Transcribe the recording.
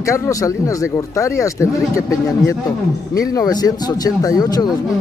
Carlos Salinas de Gortari hasta Enrique Peña Nieto, 1988-2000.